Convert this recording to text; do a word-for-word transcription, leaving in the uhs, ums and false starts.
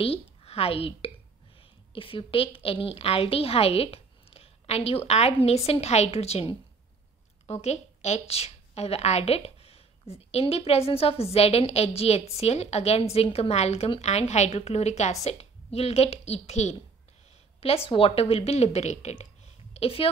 Aldehyde. If you take any aldehyde and you add nascent hydrogen, okay, H I have added, in the presence of Z N H G H C L, again zinc amalgam and hydrochloric acid, you'll get ethane plus water will be liberated. If you